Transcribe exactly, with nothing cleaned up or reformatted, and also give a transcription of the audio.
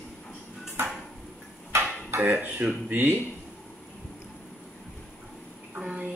That should be Nine.